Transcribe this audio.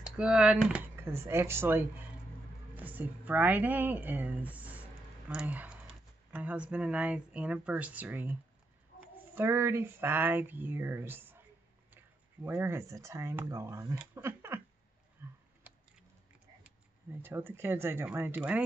Good, because actually, let's see, Friday is my husband and I's anniversary. 35 years. Where has the time gone? I told the kids I don't want to do any.